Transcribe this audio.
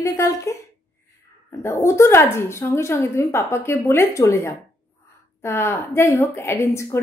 কালকে। তা ও তো রাজি, সঙ্গে সঙ্গে তুমি পাপাকে বলে চলে যাও। তা যাই হোক, অ্যারেঞ্জ করে।